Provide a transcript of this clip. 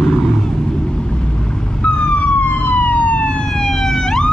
(no speech)